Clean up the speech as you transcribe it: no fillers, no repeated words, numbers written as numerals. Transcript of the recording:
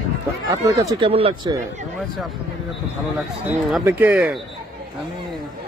আপনার কাছে কেমন লাগছে? আমার কাছে আলহামদুলিল্লাহ খুব ভালো লাগছে। আপনি কে? আমি।